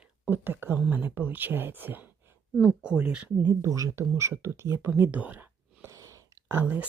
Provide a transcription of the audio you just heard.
От така у мене виходить. Ну, колір не дуже, тому що тут є помідора. Але